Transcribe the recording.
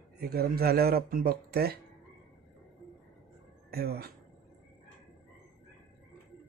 हे गरम झाल्यावर आपण बघतोय. हे बघा.